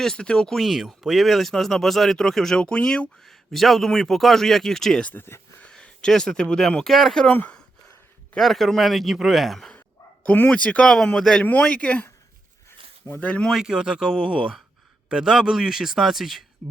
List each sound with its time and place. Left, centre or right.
0.0 s speech: centre
3.5 s speech: centre
5.0 s speech: left
5.6 s speech: centre
7.3 s speech: left
8.4 s speech: centre
10.2 s speech: centre
13.1 s speech: centre
13.5 s a man's voice: centre